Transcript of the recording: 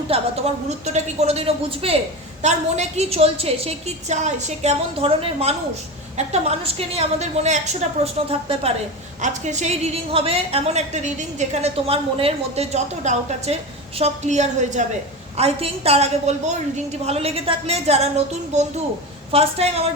বা তোমার গুরুত্বটা কি কোনোদিনও বুঝবে? তার মনে কি চলছে, সে কি চায়, সে কেমন ধরনের মানুষ? একটা মানুষকে নিয়ে আমাদের মনে 100টা প্রশ্ন থাকতে পারে। আজকে সেই রিডিং হবে এমন একটা রিডিং যেখানে তোমার মনের মধ্যে যত ডাউট আছে সব ক্লিয়ার হয়ে যাবে। I think তার আগে বলবো, রিডিংটি ভালো লেগে থাকলে যারা নতুন বন্ধু, ফার্স্ট টাইম আমার।